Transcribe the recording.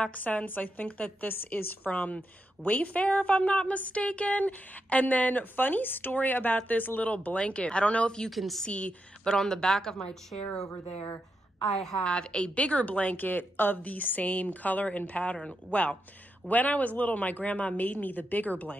Accents. I think that this is from Wayfair, if I'm not mistaken. And then funny story about this little blanket. I don't know if you can see, but on the back of my chair over there, I have a bigger blanket of the same color and pattern. Well, when I was little, my grandma made me the bigger blanket.